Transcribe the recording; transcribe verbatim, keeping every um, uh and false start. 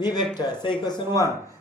B vector, say equation one.